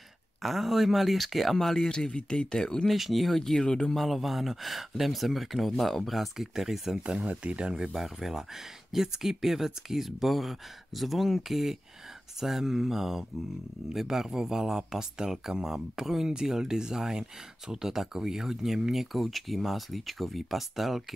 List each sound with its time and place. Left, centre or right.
0.4 s speech: centre
1.9 s speech: centre
2.9 s speech: centre
3.6 s speech: centre
3.9 s speech: centre
7.0 s speech: right; by 21.0 s centre